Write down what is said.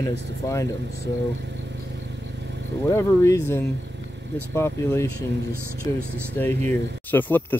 To find them. So for whatever reason, this population just chose to stay here. So flip the